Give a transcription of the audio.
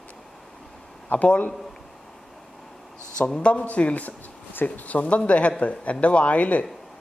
അപ്പോൾ സ്വന്തം ചികിത്സ, സ്വന്തം ദേഹത്ത്, എൻ്റെ വായിൽ.